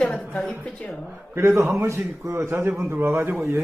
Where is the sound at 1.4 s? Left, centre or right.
Right.